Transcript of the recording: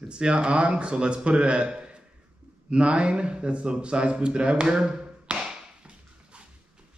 It's on, so let's put it at 9. That's the size boot that I wear.